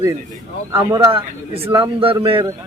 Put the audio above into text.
আমরা ইসলাম ধর্মের।